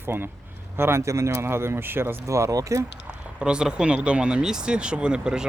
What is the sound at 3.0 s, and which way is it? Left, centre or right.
Speech, centre.